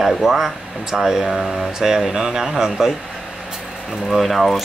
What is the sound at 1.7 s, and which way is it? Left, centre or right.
Speech, centre.